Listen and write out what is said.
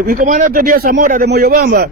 Mi comandante Díaz Zamora de Moyobamba.